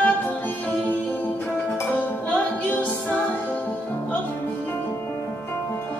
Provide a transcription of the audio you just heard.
I believe what you say of me.